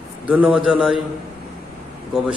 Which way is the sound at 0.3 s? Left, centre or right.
Centre.